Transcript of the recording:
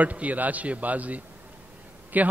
की राशि बाजी। कि।